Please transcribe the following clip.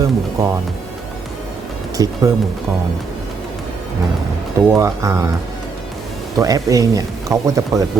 มอุปกรณ์ คลิกเพิ่มอุปกรณ์ ตัวแอปเองเนี่ยเขาก็จะเปิด